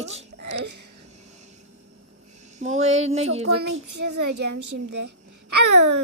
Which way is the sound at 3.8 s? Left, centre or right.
Right.